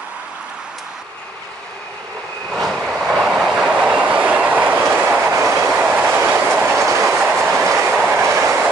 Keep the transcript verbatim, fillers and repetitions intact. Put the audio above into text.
(no speech)